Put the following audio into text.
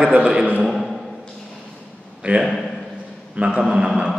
Kita berilmu, ya, maka mengamalkan.